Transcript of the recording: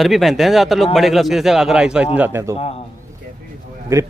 भी पहनते हैं ज़्यादातर लोग बड़े ग्लव्स के, जैसे अगर आइस वाइस में जाते हैं तो ग्रिप।